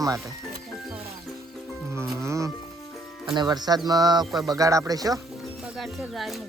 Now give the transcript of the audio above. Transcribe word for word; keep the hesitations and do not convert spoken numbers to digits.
માટે. હમ અને વરસાદમાં કોઈ બગાડ આપણે છો? બગાડ છે. જાહેર.